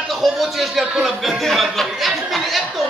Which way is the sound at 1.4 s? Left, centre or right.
Centre.